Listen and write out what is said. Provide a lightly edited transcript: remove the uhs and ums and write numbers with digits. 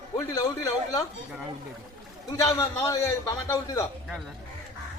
উল্টি দাও, উল্টি দাও, উল্টি দাও। তুমি যাও মামা, বামাটা উল্টি দাও।